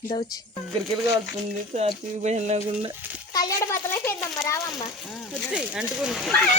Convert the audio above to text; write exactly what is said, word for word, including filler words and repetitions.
దగ్గరికి కాలుతుంది ఛాతీ భయం లేకుండా. కళ్యాణ బద్దలైపోయిందమ్మ, రావమ్మ. వచ్చేయ్, అంటుకుంది.